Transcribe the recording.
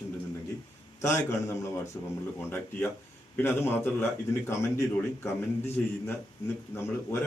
ഉണ്ടെന്നുണ്ടെങ്കിൽ താഴെ കാണുന്ന നമ്മളെ വാട്സപ്പ് നമ്പറിൽ കോൺടാക്ട് ചെയ്യുക. പിന്നെ അത് മാത്രമല്ല, ഇതിന് കമന്റ് ചെയ്തോളി. കമന്റ് ചെയ്യുന്ന നമ്മൾ.